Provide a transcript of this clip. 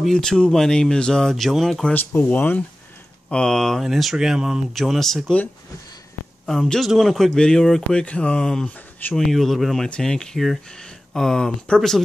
YouTube, my name is Jonah Crespo 1. On Instagram, I'm Jonah Cichlid. I'm just doing a quick video real quick, showing you a little bit of my tank here. Purpose of